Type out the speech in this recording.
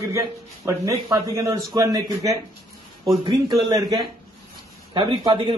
இருக்கு. But neck பாத்தீங்கன்னா ஒரு ஸ்கொயர் நெக் இருக்கு. ஒரு கிரீன் கலர்ல இருக்கு. ஃபேப்ரிக் பாத்தீங்கன்னா.